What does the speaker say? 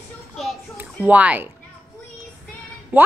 Yes. Why?